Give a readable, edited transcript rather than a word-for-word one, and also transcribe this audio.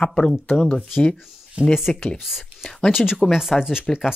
aprontando aqui nesse eclipse. Antes de começar as explicações,